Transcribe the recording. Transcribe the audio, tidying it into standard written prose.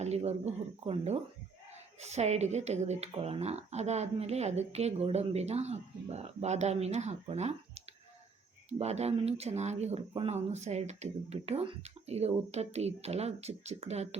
ಅಲ್ಲಿವರೆಗೂ ಹುರ್ಕೊಂಡು ಸೈಡಿಗೆ ತೆಗೆದಿಟ್ಕೊಳ್ಳೋಣ. ಅದಾದಮೇಲೆ ಅದಕ್ಕೆ ಗೋಡಂಬಿನ ಬಾದಾಮಿನ ಹಾಕೋಣ. ಬಾದಾಮಿನೂ ಚೆನ್ನಾಗಿ ಹುರ್ಕೊಂಡು ಅವನು ಸೈಡ್ ತೆಗೆದ್ಬಿಟ್ಟು, ಇದು ಉತ್ತತ್ತಿ ಇತ್ತಲ್ಲ, ಚಿಕ್ಕ ಚಿಕ್ಕದಾಗಿ.